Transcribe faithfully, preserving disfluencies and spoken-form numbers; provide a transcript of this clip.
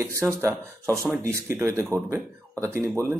এক্সচেঞ্জটা সবসময় ডিসক্রিট ওয়েতে ঘটবে। অর্থাৎ তিনি বললেন।